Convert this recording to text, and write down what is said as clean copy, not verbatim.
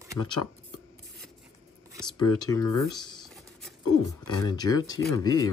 Machop. Spiritomb Reverse. Ooh, and a Giratina V.